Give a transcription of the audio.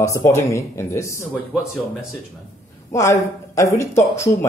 supporting me in this. No, what's your message, man? Well, I've really thought through my